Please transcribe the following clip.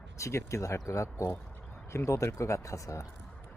지겹기도 할 것 같고 힘도 들 것 같아서.